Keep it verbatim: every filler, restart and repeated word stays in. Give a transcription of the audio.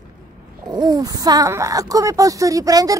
Uffa, ma come posso riprendere?